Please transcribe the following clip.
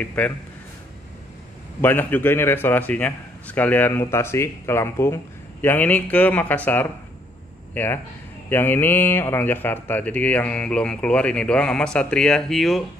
Repaint. Banyak juga ini restorasinya, sekalian mutasi ke Lampung. Yang ini ke Makassar ya. Yang ini orang Jakarta. Jadi yang belum keluar ini doang sama Satria Hiu.